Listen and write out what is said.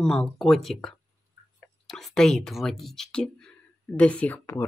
Котик стоит в водичке до сих пор.